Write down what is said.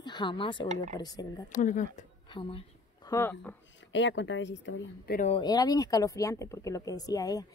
Jamás se volvió a aparecer el gato. El gato. Jamás. Ella contaba esa historia, pero era bien escalofriante porque lo que decía ella.